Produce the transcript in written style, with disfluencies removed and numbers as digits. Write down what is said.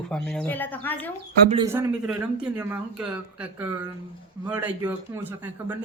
પેલા તો હા જેવું. કબલી છે ને મિત્રો, રમતી ને એમાં શું કે કંઈક મળાઈ ગયો, શું છે કઈ ખબર.